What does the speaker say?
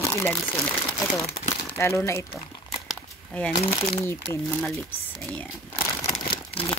Ilan sila. Ito, lalo na ito. Ayan, ngipin-ngipin, mga lips. Ayan. Hindi.